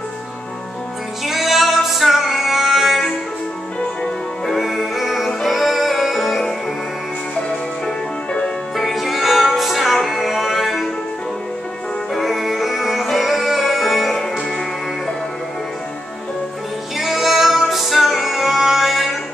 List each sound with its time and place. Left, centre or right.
1.2 s music: centre
4.5 s music: centre
7.4 s music: centre
8.7 s music: centre
12.1 s music: centre
17.0 s music: centre